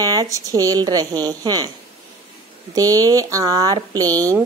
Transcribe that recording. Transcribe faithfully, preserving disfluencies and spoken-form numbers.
Match खेल रहे हैं। They are playing.